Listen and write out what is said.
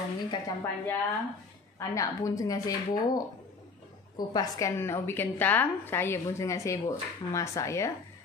Ini kacang panjang. Anak pun tengah sibuk kupaskan ubi kentang. Saya pun tengah sibuk memasak ya.